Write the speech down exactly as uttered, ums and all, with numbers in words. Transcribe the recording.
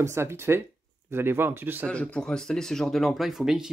Comme ça, vite fait. Vous allez voir un petit peu ça. Pour installer ce genre de lampe là, il faut bien utiliser.